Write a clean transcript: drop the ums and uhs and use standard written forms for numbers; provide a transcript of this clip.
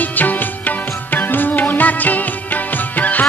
কিছু মন আছে।